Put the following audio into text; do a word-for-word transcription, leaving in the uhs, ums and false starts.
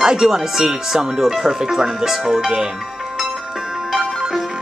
I do want to see someone do a perfect run in this whole game.